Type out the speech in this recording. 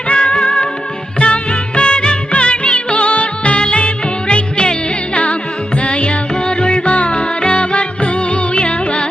தம் பதம் பணிவோர் தலைமுறைக்கெல்லாம் தயவருள்வாரவர் தூயவரா.